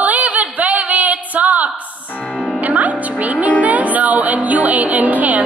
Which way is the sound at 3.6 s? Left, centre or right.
Right.